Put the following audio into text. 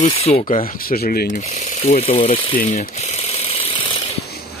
Высокая, к сожалению, у этого растения.